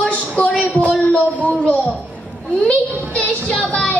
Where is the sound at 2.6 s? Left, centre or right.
Left.